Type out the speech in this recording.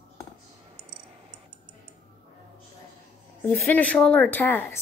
We finish all our tasks.